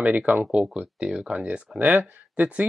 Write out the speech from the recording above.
メリカン航空っていう感じですかね。で、次。